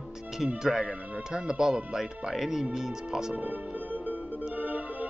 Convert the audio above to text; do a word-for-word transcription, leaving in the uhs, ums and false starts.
King Dragon and return the Ball of Light by any means possible.